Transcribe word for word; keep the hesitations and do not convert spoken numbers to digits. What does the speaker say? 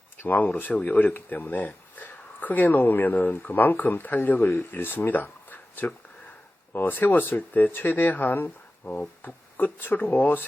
중앙으로 세우기 어렵기 때문에 크게 놓으면은 그만큼 탄력을 잃습니다. 즉 어, 세웠을 때 최대한 어, 끝으로.